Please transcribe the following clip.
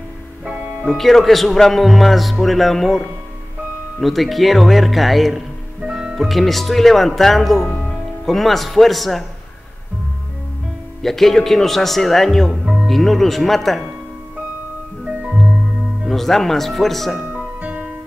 No quiero que suframos más por el amor. No te quiero ver caer, porque me estoy levantando con más fuerza. Y aquello que nos hace daño y no nos mata, nos da más fuerza.